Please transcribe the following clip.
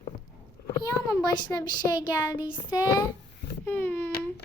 Ya onun başına bir şey geldiyse?